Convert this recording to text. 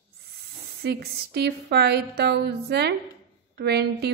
65,020.